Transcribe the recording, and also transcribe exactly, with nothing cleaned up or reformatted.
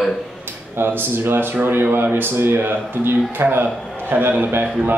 Uh, this is your last rodeo, obviously. Uh, did you kind of have that in the back of your mind?